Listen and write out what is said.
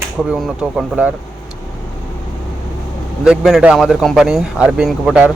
খুবই উন্নত কন্ট্রোলার। দেখবেন এটা আমাদের কোম্পানি আরবি ইনকিউবেটর।